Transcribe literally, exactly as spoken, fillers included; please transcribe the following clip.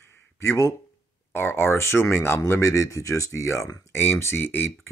People are, are assuming I'm limited to just the um, A M C Ape.